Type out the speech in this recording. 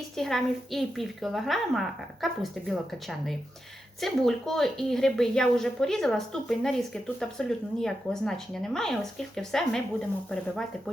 200 грамів і пів кілограма капусти білокачаної. Цибульку і гриби я вже порізала, ступень нарізки тут абсолютно ніякого значення немає, оскільки все ми будемо перебивати.